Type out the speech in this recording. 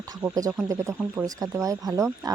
ঠাকুরকে যখন দেবে তখন পরিষ্কার দেওয়াই ভালো।